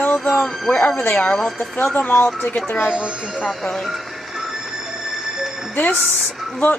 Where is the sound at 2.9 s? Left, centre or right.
Right.